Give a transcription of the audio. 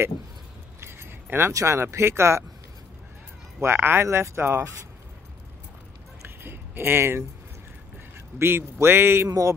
And I'm trying to pick up where I left off and be way more.